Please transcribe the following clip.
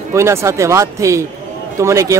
કોઈના સાથે વાત થઈ તો મને.